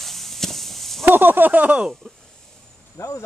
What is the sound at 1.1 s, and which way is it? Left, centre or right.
Speech, right.